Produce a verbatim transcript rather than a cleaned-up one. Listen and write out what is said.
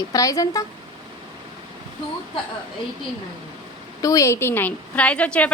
Price ఎంత? Two eighty nine. Two eighty nine price వచ్చేటప్పటికి.